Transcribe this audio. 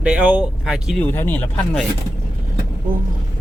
ได้เอาผ้าขี้ริ้วแถวนี้ละพันไว้ โอ้